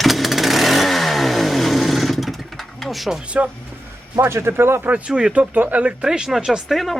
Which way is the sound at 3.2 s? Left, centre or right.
Right.